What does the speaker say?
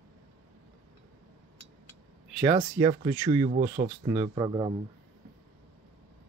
Сейчас я включу его собственную программу.